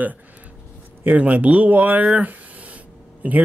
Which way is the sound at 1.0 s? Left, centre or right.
Right.